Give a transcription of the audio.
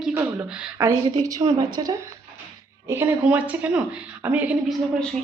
কী করে হলো? আর এই যে দেখছো আমার বাচ্চাটা এখানে ঘুমাচ্ছে কেন? আমি এখানে বিছানা করে শুই।